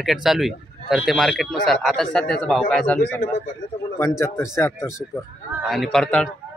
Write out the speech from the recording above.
Market चालू आहे, तर ते मार्केटनुसार आता सध्याचा भाव काय चालू आहे समजा? 75-76 सुपर. आणि परताळ?